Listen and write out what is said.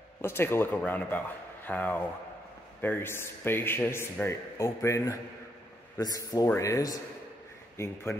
Let's take a look around about how very spacious, very open this floor is. You can put